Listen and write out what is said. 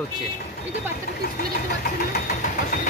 হচ্ছে? এই যে বাচ্চাটা স্কুলে যেতে পারছে না, অসুবিধা।